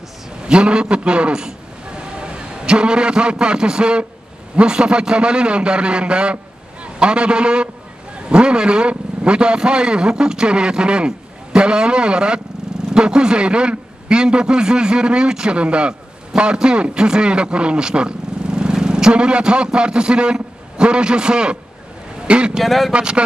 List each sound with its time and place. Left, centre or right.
0.4 s a man's voice: centre
22.6 s speech: centre
22.9 s a man's voice: right